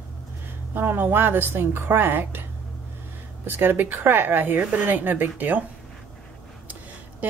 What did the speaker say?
I don't know why this thing cracked. It's got a big crack right here, but it ain't no big deal. Then